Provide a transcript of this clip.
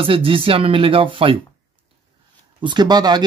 से GC हमें मिलेगा 5। उसके बाद आगे।